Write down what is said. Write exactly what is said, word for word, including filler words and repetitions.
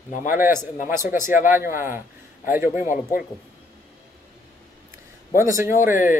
Nada más, le, nada más eso le hacía daño a, a ellos mismos, a los puercos. Bueno, señores.